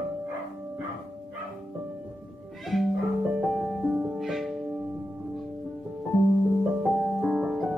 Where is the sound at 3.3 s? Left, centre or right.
Centre.